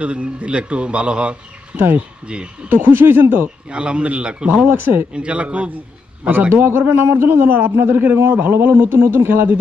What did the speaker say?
দিলে একটু ভালো হয়। তাই? জি। তো খুশি হয়েছেন তো? আলহামদুলিল্লাহ, খুব ভালো লাগছে ইনশাআল্লাহ, খুব। আচ্ছা, দোয়া করবেন আমার জন্য যেন আপনাদেরকে এরকম ভালো ভালো নতুন নতুন খেলা দিতে।